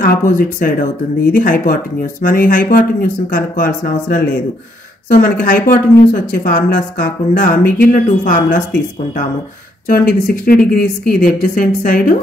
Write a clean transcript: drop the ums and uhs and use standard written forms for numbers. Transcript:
Opposite side అవుతుంది. ఇది hypotenuse. మనం ఈ హైపోటెన్యూస్ని కనుక్కోవాల్సిన అవసరం లేదు. సో మనకి హైపోటెన్యూస్ వచ్చే ఫార్ములాస్ కాకుండా మిగిలిన 2 ఫార్ములాస్ తీసుకుంటాము. చూడండి, ఇది 60 డిగ్రీస్కి ఇది అడ్జసెంట్ సైడ్.